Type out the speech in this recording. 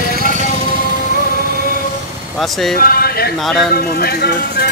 পাশে নারায়ণ মন্দিরের।